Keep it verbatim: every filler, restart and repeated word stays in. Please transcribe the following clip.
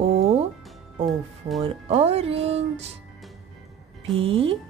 O, O for orange. P.